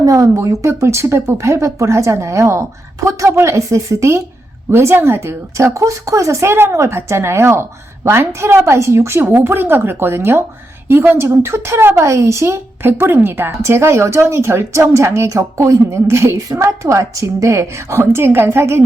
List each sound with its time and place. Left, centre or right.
0.0 s a woman's voice: right